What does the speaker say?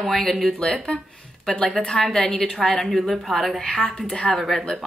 I'm wearing a nude lip, but like the time that I need to try out a new lip product, I happen to have a red lip.